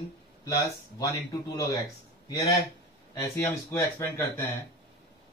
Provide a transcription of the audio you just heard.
Plus 1 into 2 log x। Clear है? ऐसे ही हम इसको एक्सपेंड करते हैं।